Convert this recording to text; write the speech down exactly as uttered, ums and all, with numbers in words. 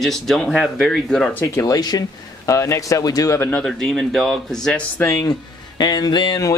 Just don't have very good articulation. Uh, next up, we do have another Demon Dog Possessed thing. And then we